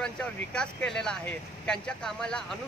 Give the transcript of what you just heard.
विकास केलेला आहे, त्यांच्या कामाला.